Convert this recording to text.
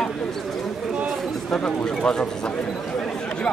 Wystawę uważam za zamkniętą.